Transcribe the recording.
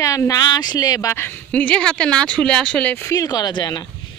না আসলে বা নিজের হাতে না ছুলে আসলে ফিল করা যায় না।